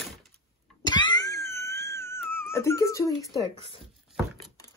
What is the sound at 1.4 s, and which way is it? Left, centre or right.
Wail, centre.